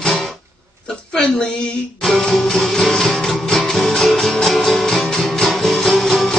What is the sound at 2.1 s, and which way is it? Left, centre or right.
Music, centre.